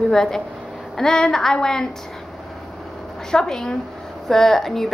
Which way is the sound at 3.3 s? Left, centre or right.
Centre.